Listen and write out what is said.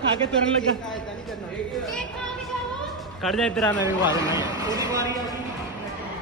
खा के तुरन लगा। खड़ जा इधर आ, मैं भी खवा देना यार।